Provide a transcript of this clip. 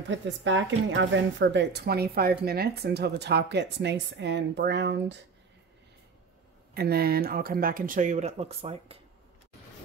Put this back in the oven for about 25 minutes until the top gets nice and browned. And then I'll come back and show you what it looks like.